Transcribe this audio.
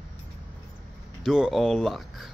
Door all lock.